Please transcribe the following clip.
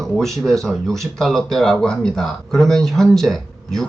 50에서 60달러대라고 합니다. 그러면 현재